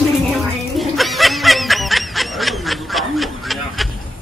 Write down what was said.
Để tôi tắm rồi nha.